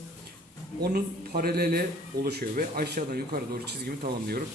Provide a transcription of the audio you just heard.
Onun paraleli oluşuyor ve aşağıdan yukarı doğru çizgimi tamamlıyorum.